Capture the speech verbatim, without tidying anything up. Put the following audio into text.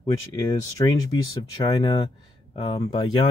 which is Strange Beasts of China um, by Yan.